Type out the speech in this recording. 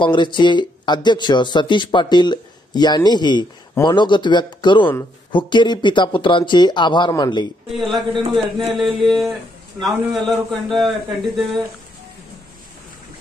काँग्रेसचे अध्यक्ष सतीश पाटील यांनीही मनोगत व्यक्त करून हुक्केरी पितापुत्रांचे आभार मानले. ಎಲ್ಲ ಕಡೆನೂ ಎರಡನೇ ಅಲೆಯಲ್ಲಿ ನಾವು ನೀವು ಎಲ್ಲರೂ ಕಂಡಿದ್ದೇವೆ.